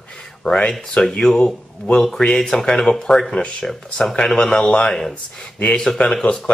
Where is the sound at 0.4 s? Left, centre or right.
Centre.